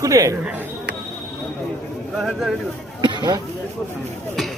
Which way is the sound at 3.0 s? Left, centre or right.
Right.